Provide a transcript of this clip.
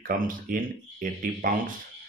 Comes in 80 pounds.